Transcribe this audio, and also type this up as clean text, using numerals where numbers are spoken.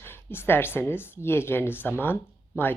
İsterseniz yiyeceğiniz zaman.